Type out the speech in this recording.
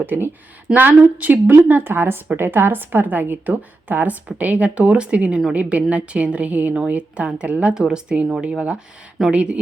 ನಾನು ಚಿಬ್ಲನ್ನ ತಾರಿಸ್ಬಿಟ್ಟೆ, ತಾರಿಸ್ಬಾರ್ದಾಗಿತ್ತು, ತಾರಿಸ್ಬಿಟ್ಟೆ. ಈಗ ತೋರಿಸ್ತಿದ್ದೀನಿ ನೋಡಿ, ಬೆನ್ನಚ್ಚೆ ಅಂದರೆ ಏನು ಎತ್ತ ಅಂತೆಲ್ಲ ತೋರಿಸ್ತೀನಿ ನೋಡಿ. ಇವಾಗ ನೋಡಿ, ಇದು.